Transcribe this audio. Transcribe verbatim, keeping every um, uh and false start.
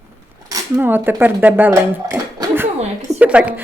Ну, а тепер дебеленьке. Ну чому якесь? Так.